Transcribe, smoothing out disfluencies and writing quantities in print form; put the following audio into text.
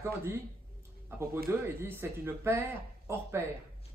Lacan dit, à propos d'eux, il dit c'est une paire hors pair.